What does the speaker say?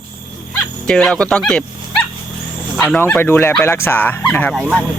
เจอเราก็ต้องเก็บ เอาน้องไปดูแลไปรักษานะครับ ใหญ่มากเลย